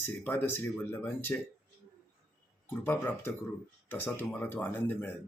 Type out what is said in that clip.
श्रीपाद श्री वल्लभांचे कृपा प्राप्त करू तसा तुम्हाला तो आनंद मिळेल.